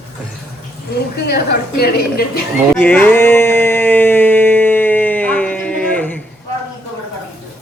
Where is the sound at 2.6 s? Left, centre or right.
Centre.